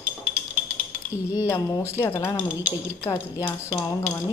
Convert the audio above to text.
இல்லை, மோஸ்ட்லி அதெல்லாம் நம்ம வீட்டில் இருக்காது இல்லையா? ஸோ அவங்க வந்து